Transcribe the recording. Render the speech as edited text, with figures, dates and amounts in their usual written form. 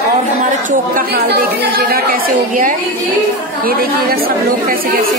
और हमारे चौक का हाल देख लीजिएगा कैसे हो गया है। ये देखिएगा सब लोग कैसे कैसे।